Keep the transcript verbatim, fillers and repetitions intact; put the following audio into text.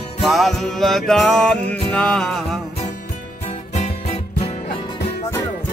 Falla donna.